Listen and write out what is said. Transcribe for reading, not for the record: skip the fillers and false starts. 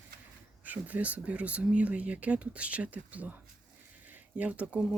Щоб ви собі розуміли, яке тут ще тепло. Я в такому